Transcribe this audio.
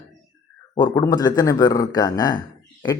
ஒரு குடும்பத்தில் எத்தனை பேர் இருக்காங்க?